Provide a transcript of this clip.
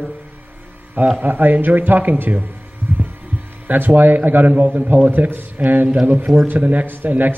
I enjoy talking to. That's why I got involved in politics, and I look forward to the next and next.